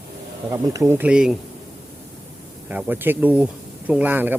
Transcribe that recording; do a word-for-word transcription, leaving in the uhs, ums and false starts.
นะครับมันโคลงเคลง ครับก็เช็คดูช่วงล่างนะครับ